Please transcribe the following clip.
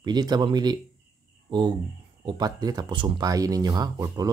Pwede ta mamili og upat diri tapos sumpayin ninyo ha, or tulo.